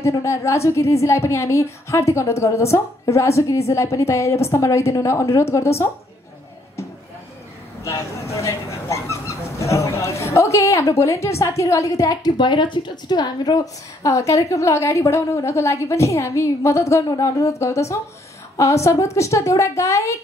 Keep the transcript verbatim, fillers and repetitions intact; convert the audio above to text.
हुन राजु गिरिजीलाई पनि हामी हार्दिक अनुरोध गर्दछौँ। राजु गिरिजीलाई पनि तयारी अवस्थामा रहिदिनु हुन अनुरोध गर्दछौँ। ओके, हाम्रो भोलिन्टियर साथीहरू अलिकति एक्टिभ भएर छिटो छिटो हाम्रो कार्यक्रमलाई अगाडि बढाउनु हुनको लागि पनि हामी मद्दत गर्नु हुन अनुरोध गर्दछौँ। सर्वोत्कृष्ट देउडा गायक।